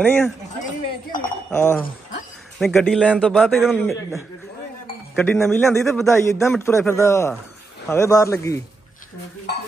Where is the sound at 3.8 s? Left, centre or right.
Centre.